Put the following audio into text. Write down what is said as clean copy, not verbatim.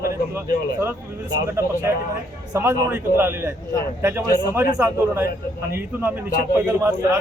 किंवा सर्वच विविध संघटना, पक्ष या ठिकाणी समाज म्हणून एकत्र आलेले आहेत. त्याच्यामुळे समाजाचं आंदोलन आहे आणि इथून आम्ही निश्चित पैदल मार्च.